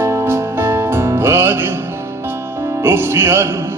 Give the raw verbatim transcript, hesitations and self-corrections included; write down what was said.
Panie, ofiaruj.